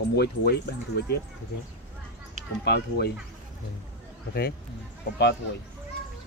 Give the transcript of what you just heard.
6ធួយបេះមួយធួយទៀត 7ធួយ OK 7ធួយ។